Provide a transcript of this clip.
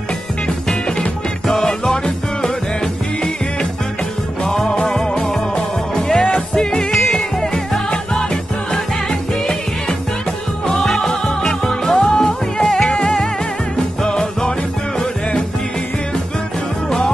The Lord is good and He is good to all. Yes, He is. The Lord is good and He is good to all. Oh, yeah. The Lord is good and He is good to all.